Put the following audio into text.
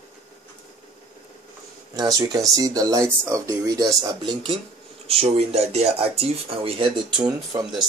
Now, as we can see, the lights of the readers are blinking, showing that they are active, and we heard the tune from the